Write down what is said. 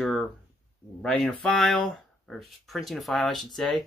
You're writing a file, or printing a file, I should say.